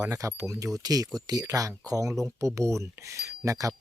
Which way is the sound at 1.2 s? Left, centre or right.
Right.